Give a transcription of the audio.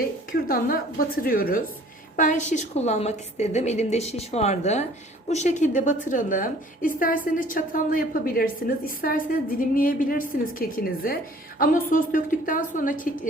Kürdanla batırıyoruz. Ben şiş kullanmak istedim. Elimde şiş vardı. Bu şekilde batıralım. İsterseniz çatalla yapabilirsiniz. İsterseniz dilimleyebilirsiniz kekinizi. Ama sos döktükten sonra kek,